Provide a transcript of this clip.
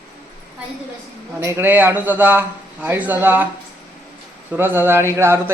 आणि इकडे अनुज दादा, आयुष दादा, सूरज दादा आणि इकडे आरुता.